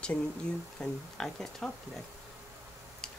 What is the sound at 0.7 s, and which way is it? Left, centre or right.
Speech, centre.